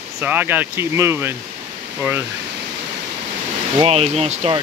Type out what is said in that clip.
So I got to keep moving or Wally's going to start.